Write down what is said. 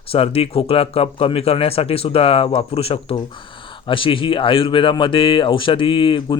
सर्दी, खोकला, कफ कमी करण्यासाठी सुद्धा वापरू शकतो. अशी ही आयुर्वेदामध्ये औषधी गुण.